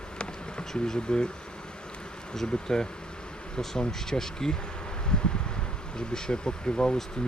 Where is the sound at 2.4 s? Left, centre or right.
Left.